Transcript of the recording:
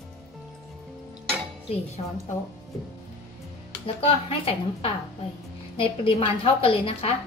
4 ช้อนโต๊ะ แล้วก็ให้ใส่น้ำเปล่าไปในปริมาณเท่ากันเลยนะคะ